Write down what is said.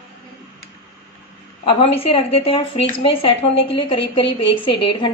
अब हम इसे रख देते हैं फ्रिज में सेट होने के लिए करीब करीब 1 से 1.5 घंटे।